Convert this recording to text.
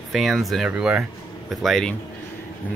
Fans and everywhere with lighting. And